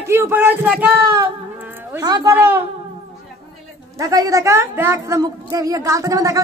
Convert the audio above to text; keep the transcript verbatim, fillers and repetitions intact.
কি উপকার হয়েছে দেখাও, হ্যাঁ করো, দেখা, দেখা, দেখ মুখ, ইয়ে গালটা যেমন দেখা।